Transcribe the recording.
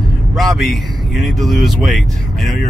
Robbie, you need to lose weight. I know you're